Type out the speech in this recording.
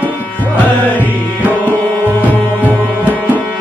Hari Om.